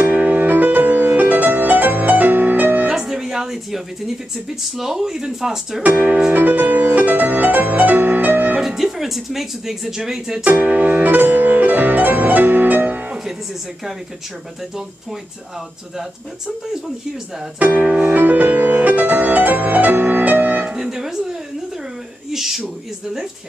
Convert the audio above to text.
That's the reality of it. And if it's a bit slow, even faster. What a difference it makes with the exaggerated. Okay, this is a caricature, but I don't point out to that. But sometimes one hears that. Then there is another issue, is the left